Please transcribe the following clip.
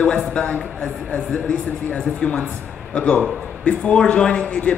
West Bank as recently as a few months ago. Before joining AJ.